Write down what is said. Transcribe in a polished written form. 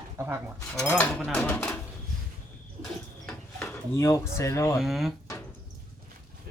เอาผักมา เออ ลงไปนั่งก่อน ยกใส่โลด